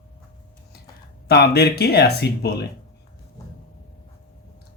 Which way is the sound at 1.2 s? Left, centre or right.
Left.